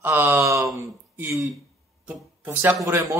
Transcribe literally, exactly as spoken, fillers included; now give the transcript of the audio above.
А, и по, по всяко време.